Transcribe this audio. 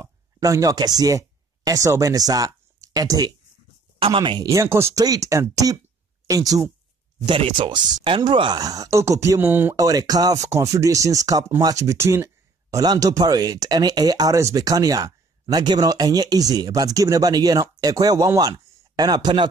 Na ɔnyɛ ɔkɛseɛ ɛsɛ ɔbɛn ne saa ɛde ama me. Yɛnkɔ straight and deep into the details. Ɛnora okopie mu ɛwɔ the CAF Confederations Cup match between Orlando Pirates ɛne ɛyɛ RS Berkane. Na game no ɛnyɛ easy, but game no ba ne wie no ɛkɔyɛ 1-1 ɛna penalty.